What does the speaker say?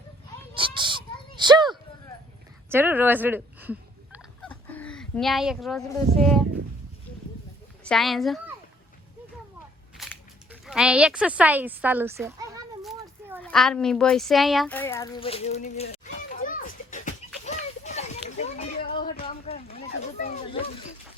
શું જરૂર રોજડું? ન્યા એક રોજડું છે. સાયન્સ અહીંયા એક્સરસાઇઝ ચાલુ છે. આર્મી બોય છે અહીંયા.